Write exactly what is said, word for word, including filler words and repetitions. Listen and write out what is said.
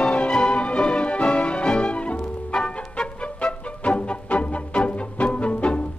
(no speech)